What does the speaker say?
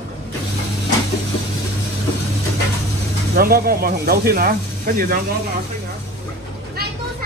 兩個個唔係紅豆先啊，跟住兩個個阿星啊。